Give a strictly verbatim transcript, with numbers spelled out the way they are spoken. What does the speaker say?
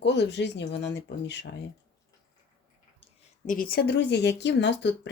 Ніколи в житті вона не помішає. Дивіться, друзі, які в нас тут.